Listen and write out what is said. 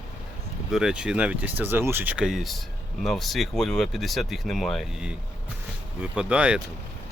До речі, навіть ось ця заглушечка є. На всіх Volvo V50 їх немає. І випадає там.